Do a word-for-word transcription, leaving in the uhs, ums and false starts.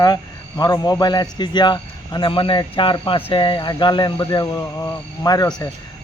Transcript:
મારો મોબાઈલ આંચકી ગયા અને મને ચાર પાંચ આ ગાલે ને બધે અ, માર્યો છે.